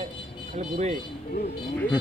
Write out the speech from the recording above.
ঘুরে।